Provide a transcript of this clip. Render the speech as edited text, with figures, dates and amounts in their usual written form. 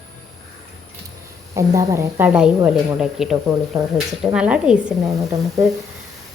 എന്താ പറയുക, കടായി പോലെയും കൂടെ ആക്കിട്ടോ കോളിഫ്ലവർ വെച്ചിട്ട് നല്ല ടേസ്റ്റ് ഉണ്ടായിരുന്നു കേട്ടോ നമുക്ക്.